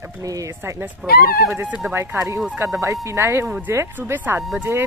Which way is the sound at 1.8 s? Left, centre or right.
Right.